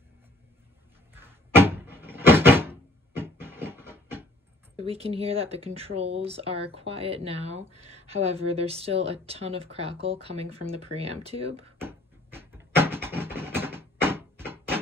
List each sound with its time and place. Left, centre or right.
1.1 s door: centre
4.7 s speech: right
11.8 s a sound: centre